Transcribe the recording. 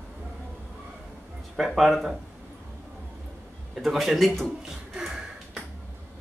Se prepara, tá? Eu tô gostando de tu.